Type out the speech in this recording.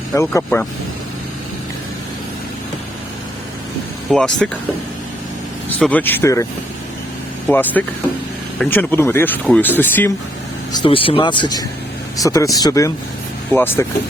ЛКП. Пластик. 124. Пластик. Так нічого не подумайте, я шуткую. 107, 118, 131. Пластик.